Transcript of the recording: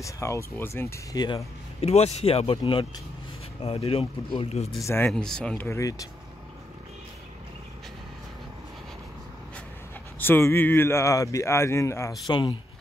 This house wasn't here. It was here, but not, they don't put all those designs under it. So we will be adding some.